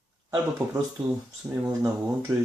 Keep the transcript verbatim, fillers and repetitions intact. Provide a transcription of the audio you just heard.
Albo po prostu w sumie można włączyć.